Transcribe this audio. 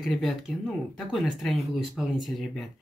Ребятки, ну, такое настроение было у исполнителя, ребят.